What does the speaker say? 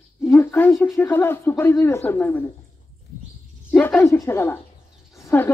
एकाही शिक्षकाला सुपारीचं व्यसन नाही म्हणे, एकाही शिक्षकाला.